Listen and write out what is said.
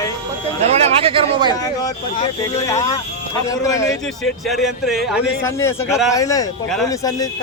मागे कर मोबाईल. अंगावर पत्ते फेकले. हा पूर्वनियोजित षडयंत्र आहे आणि पोलिसांनी हे सगळं पाहिलंय, पण पोलिसांनी.